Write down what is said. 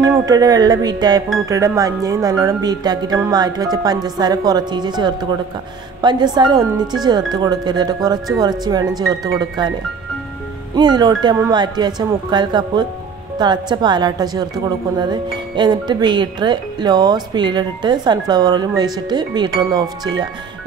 ഇനി മുട്ടയുടെ വെള്ള ബീറ്റായപ്പോൾ മുട്ടയുടെ മഞ്ഞയും നല്ലോണം ബീറ്റാക്കിയിട്ട് നമ്മൾ മാറ്റി വെച്ച പഞ്ചസാര കുറച്ചീച്ച് ചേർത്ത് കൊടുക്കുക. പഞ്ചസാര ഒന്നിച്ച് ചേർത്ത് കൊടുക്കരുത് കേട്ടോ, കുറച്ച് കുറച്ച് വേണം ചേർത്ത് കൊടുക്കാൻ. ഇനി ഇതിലോട്ട് നമ്മൾ മാറ്റി വെച്ച 3/4 കപ്പ് തിളച്ച പാലാട്ടോ ചേർത്ത് കൊടുക്കുന്നത്. എന്നിട്ട് ബീറ്റർ ലോ സ്പീഡിലിട്ടിട്ട് സൺഫ്ലവർ ഓയിലും ഒഴിച്ചിട്ട് ബീറ്റർ ഒന്ന് ഓഫ് ചെയ്യുക.